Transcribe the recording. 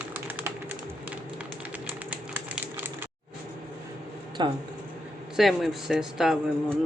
Так, це ми все ставимо.